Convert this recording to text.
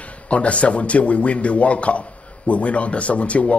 Under 17, we win the World Cup. We win under 17 World.